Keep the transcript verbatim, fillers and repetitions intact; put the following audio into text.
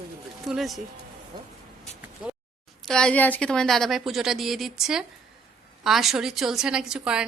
তুলেছি। তো আজ আজকে তোমার দাদাভাই পুজোটা দিয়ে দিচ্ছে, আর শরীর চলছে না, কিছু করার।